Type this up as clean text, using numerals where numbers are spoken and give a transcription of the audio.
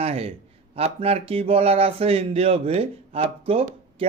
হে। আপনার কি বলার আছে হিন্দি হবে আপকো।